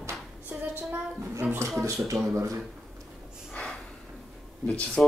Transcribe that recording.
Się zaczyna? Że Łukasz doświadczony bardziej. Wiecie co?